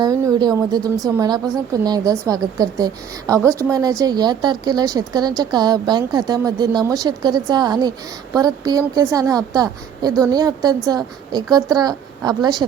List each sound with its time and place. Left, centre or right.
0.0 s a woman's voice: centre